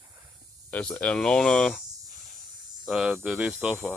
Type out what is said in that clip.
Es Annona deliciosa.